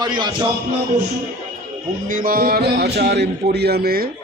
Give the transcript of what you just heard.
স্বপ্না বসু। পূর্ণিমার আচার এম্পোরিয়ামে।